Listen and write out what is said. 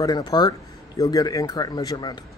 Spreading apart, you'll get an incorrect measurement.